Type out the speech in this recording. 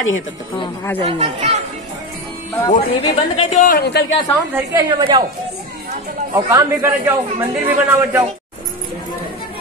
तब तक। हाँ, आ जाएंगे। वो टीवी बंद कर दो अंकल, क्या साउंड धर के ही बजाओ और काम भी कर जाओ, मंदिर भी बनावत जाओ।